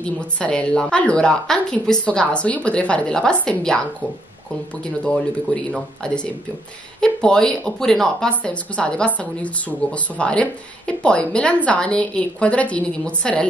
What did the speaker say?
Di mozzarella. Allora, anche in questo caso io potrei fare della pasta in bianco con un pochino d'olio pecorino, ad esempio, e poi, oppure no, pasta, scusate, pasta con il sugo posso fare, e poi melanzane e quadratini di mozzarella.